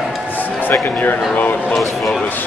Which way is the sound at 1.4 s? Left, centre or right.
Left.